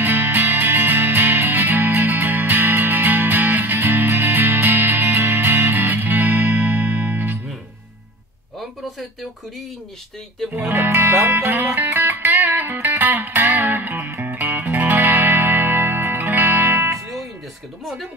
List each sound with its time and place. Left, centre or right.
0.0 s music: right
10.7 s music: right